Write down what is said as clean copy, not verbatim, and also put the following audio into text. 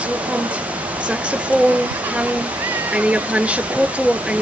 Dazu kommt Saxophon, Hang, eine japanische Koto, eine.